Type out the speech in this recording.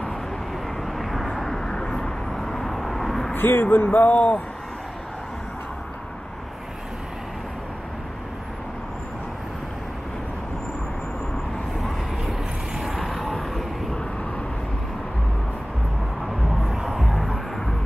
Cuban bar.